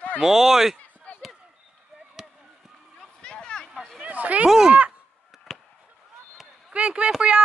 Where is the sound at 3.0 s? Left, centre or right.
Left.